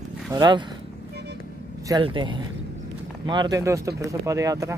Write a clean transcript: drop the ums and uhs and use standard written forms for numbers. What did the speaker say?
और अब चलते हैं, मारते हैं दोस्तों फिर से पद यात्रा।